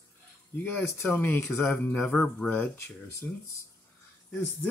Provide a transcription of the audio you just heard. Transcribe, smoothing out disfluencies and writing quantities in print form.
You guys tell me, because I've never bred Characins. Is